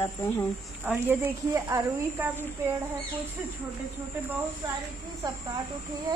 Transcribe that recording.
जाते हैं। और ये देखिए अरुई का भी पेड़ है, कुछ छोटे छोटे बहुत सारी थी, सब काट उठी है।